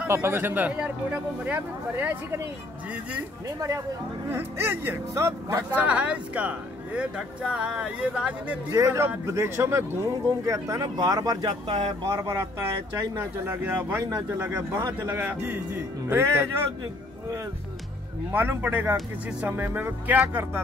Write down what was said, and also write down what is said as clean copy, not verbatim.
पापा को चंदा। यार, रिपोर्ट को मरिया भी मरिया सी कि नहीं? जी। नहीं मरिया कोई। ये सब ढकचा है इसका, ये ढकचा है, ये राजनीति। ये जो विदेशों में घूम घूम के आता है ना, बार बार जाता है, बार बार आता है, चाइना चला गया, वाइना चला गया, वहां चला गया। जी। ये जो मालूम पड़ेगा किसी समय में वो क्या करता।